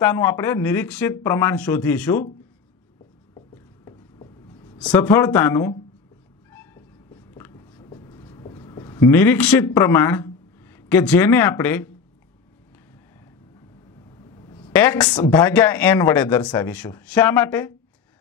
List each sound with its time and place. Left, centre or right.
0.0 s speech: centre
3.5 s a sound: centre
4.7 s speech: centre
6.5 s writing: centre
14.3 s a sound: centre
14.7 s a woman's voice: centre